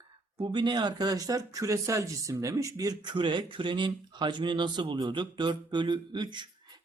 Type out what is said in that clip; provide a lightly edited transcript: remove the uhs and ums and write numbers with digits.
Bu bir ne arkadaşlar? Küresel cisim demiş. Bir küre. Kürenin hacmini nasıl buluyorduk? 4 bölü 3.